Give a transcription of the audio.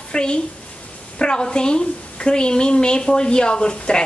Free Protein Creamy Maple Yogurt.